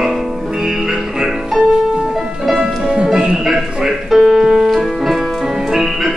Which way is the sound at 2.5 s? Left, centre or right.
Centre.